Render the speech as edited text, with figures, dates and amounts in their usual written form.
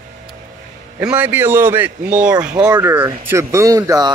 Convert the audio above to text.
It might be a little bit more harder to boondock.